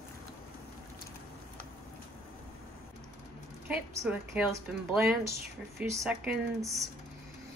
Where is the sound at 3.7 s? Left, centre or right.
Centre.